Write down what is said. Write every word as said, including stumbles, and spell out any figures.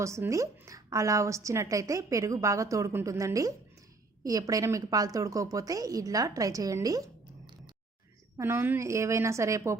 వస్తుంది. అలా వచ్చినట్లయితే పెరుగు బాగా తోడుకుంటుందండి. ఎప్పుడైనా మీకు పాలు తోడుకోకపోతే ఇట్లా ట్రై చేయండి. మనం ఏవైనా సరే పోపు.